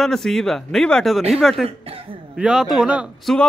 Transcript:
नसीब है, नहीं बैठे तो नहीं बैठे, या तो ना सुबह।